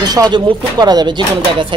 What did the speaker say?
সহজে মুভ করা যাবে যে কোনো জায়গায়।